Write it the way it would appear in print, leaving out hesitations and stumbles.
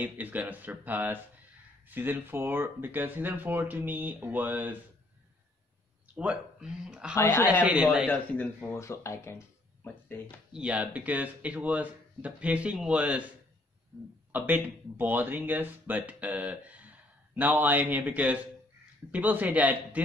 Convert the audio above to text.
Is gonna surpass season 4, because season 4 to me was what, how should I say it? Like season 4, so I can't much say. Yeah, because it was, the pacing was a bit bothering us, but now I am here because people say that.